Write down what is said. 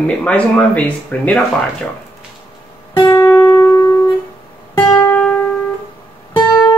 Mais uma vez, primeira parte, ó.